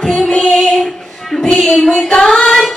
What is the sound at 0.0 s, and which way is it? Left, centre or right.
Female singing, centre.